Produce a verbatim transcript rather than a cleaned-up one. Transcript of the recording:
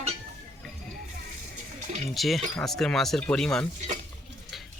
যে আজকের মাছের পরিমাণ।